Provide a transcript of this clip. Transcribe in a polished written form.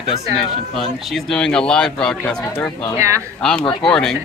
Destination Fun. She's doing a live broadcast with her phone. Yeah. I'm recording.